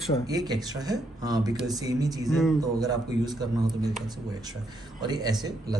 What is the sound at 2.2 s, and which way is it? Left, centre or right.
Speech, centre.